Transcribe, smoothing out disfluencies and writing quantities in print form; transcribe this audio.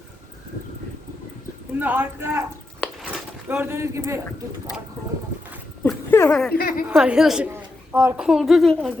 Şimdi arka gördüğünüz gibi, dur, arka olmadı. Arkadaşlar arka oldu da.